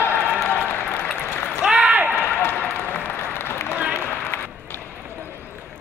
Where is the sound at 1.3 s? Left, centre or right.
Left.